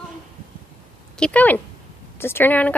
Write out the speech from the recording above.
Keep going. Just turn around and go.